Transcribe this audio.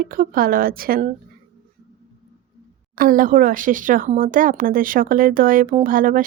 খুব ভালো আছেন। আল্লাহর অশেষ রহমতে আপনাদের সকলের দোয়া এবং ভালোবাসা।